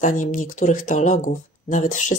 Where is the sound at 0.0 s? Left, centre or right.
Left.